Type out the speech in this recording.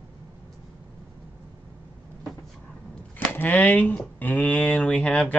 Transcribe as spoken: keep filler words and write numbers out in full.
Okay, and we have got.